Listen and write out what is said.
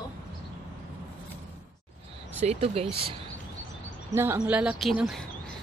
So ito guys, na ang lalaki ng